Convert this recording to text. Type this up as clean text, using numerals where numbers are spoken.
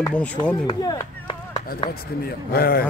Le bon choix, mais bon. À droite, c'était meilleur. Ouais.